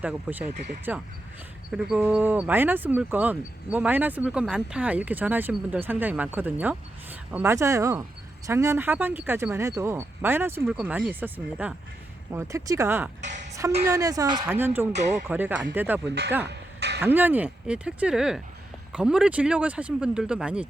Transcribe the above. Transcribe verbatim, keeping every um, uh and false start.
다고 보셔야 되겠죠. 그리고 마이너스 물건, 뭐 마이너스 물건 많다 이렇게 전하신 분들 상당히 많거든요. 어, 맞아요. 작년 하반기까지만 해도 마이너스 물건 많이 있었습니다. 어, 택지가 삼 년에서 사 년 정도 거래가 안 되다 보니까 당연히 이 택지를 건물을 지려고 사신 분들도 많이